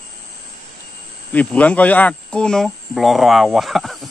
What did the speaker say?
Liburan kaya aku no, mloro awak.